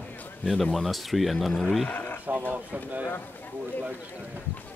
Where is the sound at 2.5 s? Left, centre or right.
Right.